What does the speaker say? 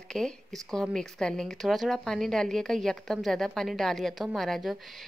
के इसको हम मिक्स कर लेंगे। थोड़ा थोड़ा पानी डालिएगा, यकदम ज़्यादा पानी डालिए तो हमारा जो